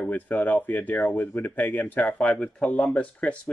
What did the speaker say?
With Philadelphia, Daryl with Winnipeg, MTR5 with Columbus, Chris with